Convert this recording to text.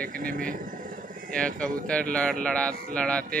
देखने में। यह कबूतर लड़ाते।